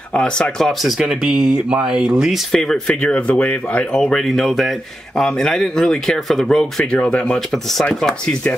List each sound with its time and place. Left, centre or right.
0.1 s speech: centre
2.9 s speech: centre
4.2 s speech: centre
6.9 s speech: centre